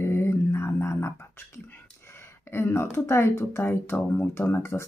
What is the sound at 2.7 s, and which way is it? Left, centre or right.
Speech, left.